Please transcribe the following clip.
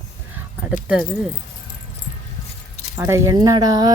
அடுத்தது அட என்னடா.